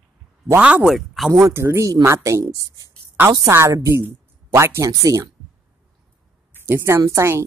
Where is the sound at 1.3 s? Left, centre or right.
Right.